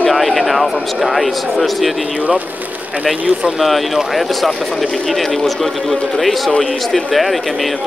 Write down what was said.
Guy Henao from Sky, it's the first year in Europe, and I knew from, I had the starter from the beginning and he was going to do a good race, so he's still there, he can be in the